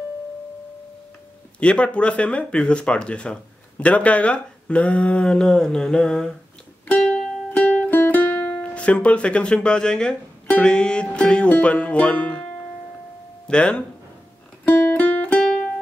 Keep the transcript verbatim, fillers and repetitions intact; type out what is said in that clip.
ये पार्ट पूरा सेम है प्रीवियस पार्ट जैसा। Then आपका आएगा ना ना ना ना, simple second string पे आ जाएंगे, three three open one, then.